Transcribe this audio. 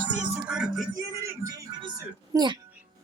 Süpür, hediyelerin keyfini sür. Niye?